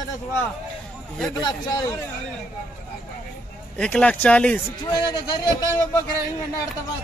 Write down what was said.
ये 1,40,000। 1,40,000।